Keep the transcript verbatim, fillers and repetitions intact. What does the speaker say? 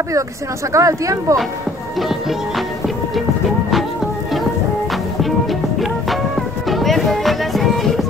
Rápido, que se nos acaba el tiempo. Voy a coger la sartén.